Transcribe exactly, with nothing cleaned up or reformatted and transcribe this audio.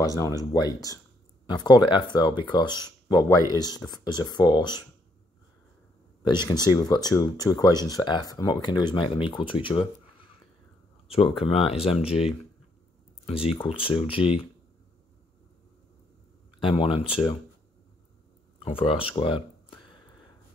Known as weight. Now I've called it F though because, well, weight is, the, is a force, but as you can see we've got two, two equations for F, and what we can do is make them equal to each other. So what we can write is M G is equal to G M one M two over R squared.